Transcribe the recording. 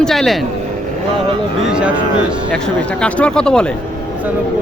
চাইলেন? হলো 20, 120। 120। কাস্টমার কত বলে?